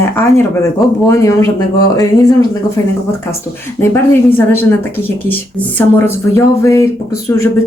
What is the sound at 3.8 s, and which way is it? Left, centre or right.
Speech, centre.